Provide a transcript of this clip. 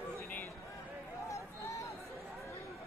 What you need?